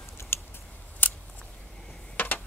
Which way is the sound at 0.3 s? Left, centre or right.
Left.